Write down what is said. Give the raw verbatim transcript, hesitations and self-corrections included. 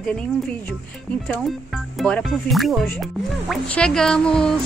Nenhum vídeo. Então, bora pro vídeo hoje. Chegamos!